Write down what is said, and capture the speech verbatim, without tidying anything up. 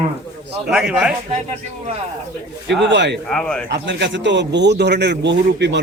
নাকি ভাই? টিপু ভাই, হ্যাঁ ভাই। আপনার কাছে তো বহু ধরনের বহুরূপী মানুষ।